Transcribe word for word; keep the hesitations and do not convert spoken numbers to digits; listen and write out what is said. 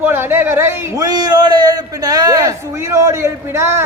போன அநேகரை உயிரோடு எழுப்பின. இயேசு உயிரோடு எழுப்பின.